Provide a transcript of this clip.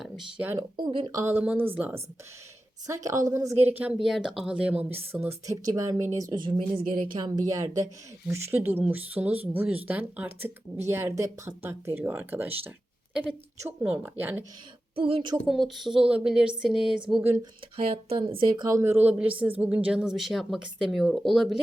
Gelmiş. Yani o gün ağlamanız lazım. Sanki ağlamanız gereken bir yerde ağlayamamışsınız. Tepki vermeniz, üzülmeniz gereken bir yerde güçlü durmuşsunuz. Bu yüzden artık bir yerde patlak veriyor arkadaşlar. Evet, çok normal. Yani bugün çok umutsuz olabilirsiniz. Bugün hayattan zevk almıyor olabilirsiniz. Bugün canınız bir şey yapmak istemiyor olabilir.